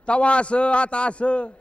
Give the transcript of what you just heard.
तवा असं, आता असं.